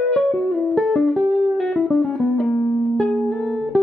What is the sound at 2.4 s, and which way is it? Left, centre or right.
Music, left.